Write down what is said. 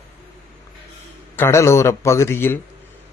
கடலோரப் பகுதியில்.